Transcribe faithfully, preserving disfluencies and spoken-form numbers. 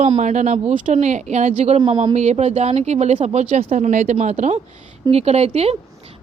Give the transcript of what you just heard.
అన్నమాట. నా booster energy కూడా మా మమ్మీ. ఏ ప్రతి దానికి మళ్ళీ సపోర్ట్ చేస్తాను నన్నైతే మాత్రం. ఇంక ఇక్కడైతే.